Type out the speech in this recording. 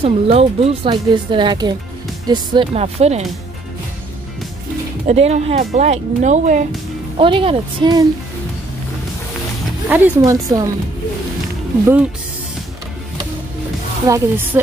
Some low boots like this that I can just slip my foot in. But they don't have black nowhere. Oh, they got a 10. I just want some boots that I can just slip.